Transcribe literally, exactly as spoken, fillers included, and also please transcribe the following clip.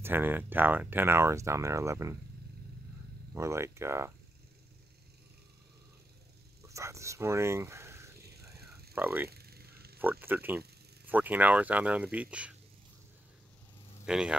ten, ten hours down there, eleven, more like uh, five this morning, probably four, thirteen, fourteen hours down there on the beach. Anyhow.